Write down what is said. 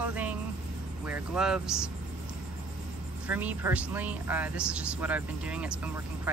Clothing, wear gloves. For me personally, this is just what I've been doing. It's been working quite